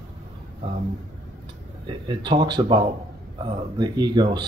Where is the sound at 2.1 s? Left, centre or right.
Centre.